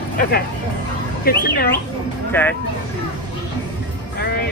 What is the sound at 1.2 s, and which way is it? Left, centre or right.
Speech, left.